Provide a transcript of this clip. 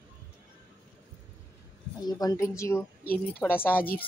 और ये बंडरिंग जियो, ये भी थोड़ा सा अजीब।